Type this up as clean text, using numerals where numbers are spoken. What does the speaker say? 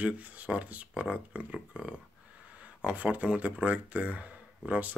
Foarte supărat pentru că am foarte multe proiecte, vreau să